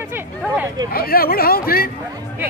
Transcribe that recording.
Go ahead. Yeah, we're the home team.